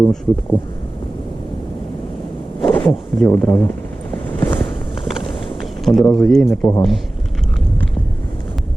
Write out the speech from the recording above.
Швидку. О, є одразу. Одразу є і непогано.